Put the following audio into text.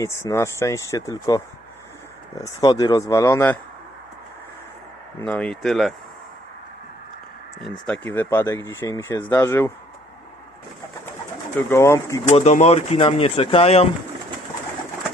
Nic, na szczęście tylko schody rozwalone. No i tyle. Więc taki wypadek dzisiaj mi się zdarzył. Tu gołąbki głodomorki na mnie czekają.